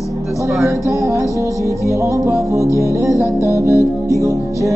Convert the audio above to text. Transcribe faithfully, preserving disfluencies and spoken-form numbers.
This fire. Déclarations suffiront pas, faut qu'il y ait les actes avec. Igo, j'ai.